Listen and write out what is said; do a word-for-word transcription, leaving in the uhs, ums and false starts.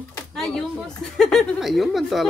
Hay jumbos. Hay jumbo en toda la